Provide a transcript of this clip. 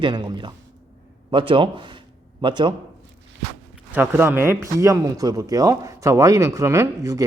되는 겁니다. 맞죠? 맞죠? 자, 그 다음에 b 한번 구해볼게요. 자, y는 그러면 6에.